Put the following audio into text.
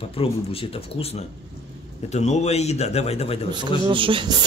Попробуй, Бусь, это вкусно. Это новая еда. Давай, давай, давай. Сказал, что